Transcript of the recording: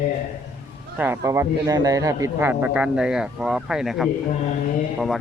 ถ้าประวัติเป็นอย่างใดถ้าผิดพลาดประการใดก็ขออภัยนะครับ ประวัติ